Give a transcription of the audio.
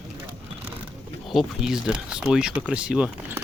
Хоп, їзде. Стоечка красива.